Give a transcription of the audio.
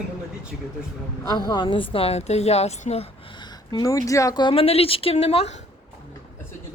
Монолітчики точно вам не Ага, не знаєте, ясно. Ну, дякую. А монолітчиків нема? А сьогодні.